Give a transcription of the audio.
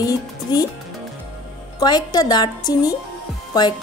জয়িত্রী, কয়েকটা দারচিনি, কয়েকটা।